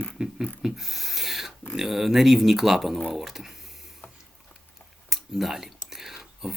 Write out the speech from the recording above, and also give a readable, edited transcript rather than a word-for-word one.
На рівні клапану аорти. Далі.